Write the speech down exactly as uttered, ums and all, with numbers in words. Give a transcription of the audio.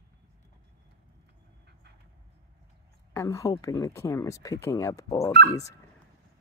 I'm hoping the camera's picking up all these.